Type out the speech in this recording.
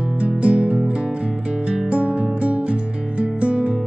(no speech)